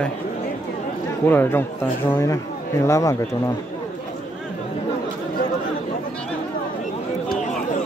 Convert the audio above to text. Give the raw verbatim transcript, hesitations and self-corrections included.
Cú là rong ta rồi nè, nhưng lá vàng cái chỗ nó.